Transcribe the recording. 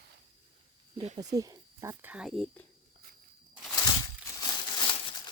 เดี๋ยวก็สิตัดขายอีก